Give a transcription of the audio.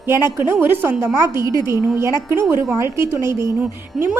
எனக்குன்னு ஒரு சொந்தமாக வீடு வேணும், எனக்குன்னு ஒரு வாழ்க்கை துணை வேணும், நிம்ம.